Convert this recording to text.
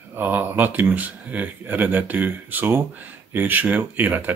A latin eredetű szó, és életet.